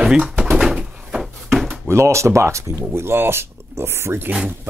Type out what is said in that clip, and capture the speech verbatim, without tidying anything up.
Heavy. We lost the box, people. We lost the freaking